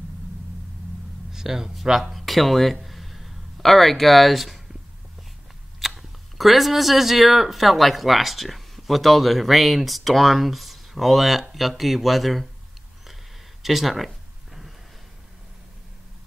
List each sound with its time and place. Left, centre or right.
1.3 s speech: centre
5.8 s speech: centre
13.6 s a sound: centre